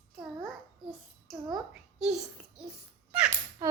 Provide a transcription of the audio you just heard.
ಇಷ್ಟು ಇಷ್ಟ.